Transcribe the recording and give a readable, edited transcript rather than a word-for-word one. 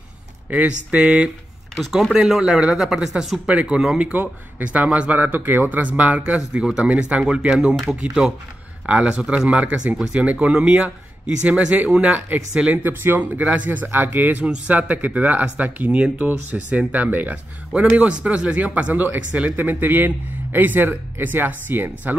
Pues cómprenlo, la verdad aparte está súper económico, está más barato que otras marcas, digo, también están golpeando un poquito a las otras marcas en cuestión de economía y se me hace una excelente opción gracias a que es un SATA que te da hasta 560 megas. Bueno amigos, espero se les sigan pasando excelentemente bien. Acer SA100. Saludos.